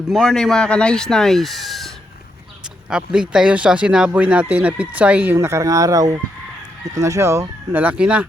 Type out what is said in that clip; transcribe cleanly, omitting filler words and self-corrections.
Good morning mga ka-nice nice. Update tayo sa sinaboy natin na pitsay yung nakarang araw. Ito na siya oh, lalaki na.